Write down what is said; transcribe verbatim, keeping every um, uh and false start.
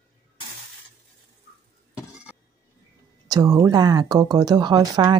做好啦，個個都開花。